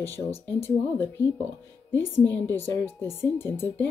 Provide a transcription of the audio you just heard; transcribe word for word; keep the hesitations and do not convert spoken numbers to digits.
Officials and to all the people, "This man deserves the sentence of death.